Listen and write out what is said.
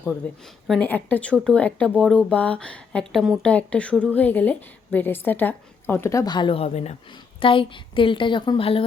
করবে। মানে একটা ছোট একটা বড় বা একটা মোটা একটা সরু হয়ে গেলে বেরেস্তাটা অতটা ভালো হবে না। তাই তেলটা যখন ভালোভাবে।